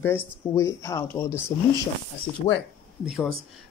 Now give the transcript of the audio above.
Best way out or the solution, as it were, because